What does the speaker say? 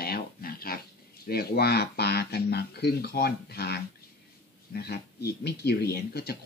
แล้วนะครับ เรียกว่าปากันมาครึ่งค่อนทาง นะครับ อีกไม่กี่เหรียญก็จะ